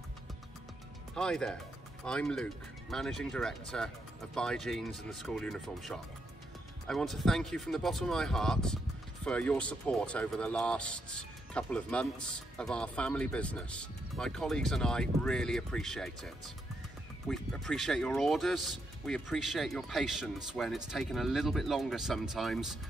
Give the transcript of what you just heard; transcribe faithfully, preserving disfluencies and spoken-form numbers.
Hi there, I'm Luke, Managing Director of Buy Jeans and the School Uniform Shop. I want to thank you from the bottom of my heart for your support over the last couple of months of our family business. My colleagues and I really appreciate it. We appreciate your orders, we appreciate your patience when it's taken a little bit longer sometimes.